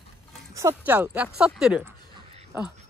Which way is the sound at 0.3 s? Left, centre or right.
Centre.